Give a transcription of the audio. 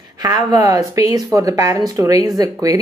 Have a space for the parents to raise the query.